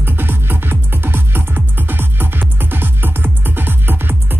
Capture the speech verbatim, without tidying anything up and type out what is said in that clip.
(no speech)